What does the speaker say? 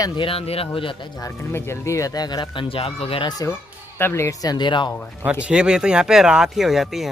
अंधेरा अंधेरा हो जाता है झारखंड में, जल्दी हो जाता है। अगर आप पंजाब वगैरह से हो तब लेट से अंधेरा होगा। और 6 बजे तो यहाँ पे रात ही हो जाती है।